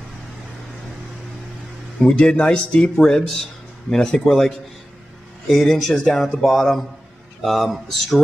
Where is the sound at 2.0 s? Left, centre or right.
Centre.